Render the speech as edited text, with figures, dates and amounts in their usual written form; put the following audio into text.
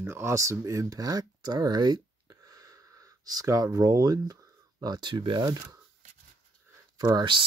Awesome impact. All right. Scott Rolen. Not too bad. For our